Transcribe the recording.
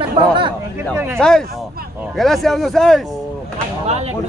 Size. Galacia uno size.